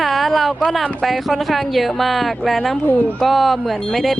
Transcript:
เราก็นำไปค่อนข้างเยอะมาก และน้ำภูก็เหมือนไม่ได้